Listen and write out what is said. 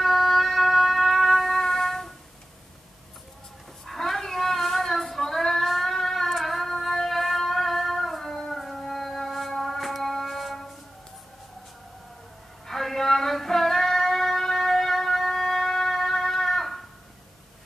حي على الصلاة. حي على الفلاح.